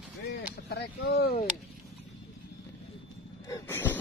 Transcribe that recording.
Strike euy.